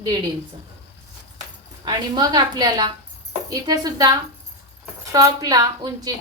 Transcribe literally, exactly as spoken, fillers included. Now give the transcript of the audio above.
दीड इंच. आणि मग आपल्याला इथे सुद्धा टॉपला उंची.